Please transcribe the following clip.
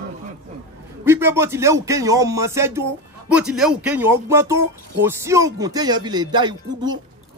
Wípé bó tilẹ̀ wù kéèyàn ọmọ sẹ́jọ́, bó tilẹ̀ wù kéèyàn ọgbọ́n tó, kò sí oògùn téèyàn fi lè dá ikú dúró.